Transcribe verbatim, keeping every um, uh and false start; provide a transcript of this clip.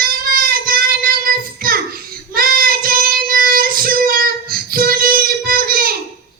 माझा नमस्कार. माझे नाव शिवम सुनील बगले.